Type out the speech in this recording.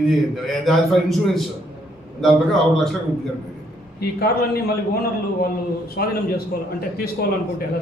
ఇది as for insurance దాని ప్రకారం 60 లక్షలకు ఇప్పించడం జరిగింది. ఈ కార్లన్నీ మళ్ళీ ఓనర్లు వాళ్ళు స్వాధీనం చేసుకోవాలి అంటే తీసుకోవాలనుకుంటే ఎలా?